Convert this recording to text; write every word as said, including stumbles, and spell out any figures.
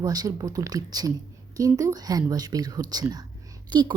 ওয়াশের বোতল টিপছেন, কিন্তু হ্যান্ড ওয়াশ বের হচ্ছে না। কি?